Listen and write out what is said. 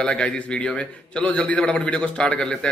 वाला गाइस इस वीडियो में। चलो जल्दी से फटाफट वीडियो को स्टार्ट कर लेते हैं।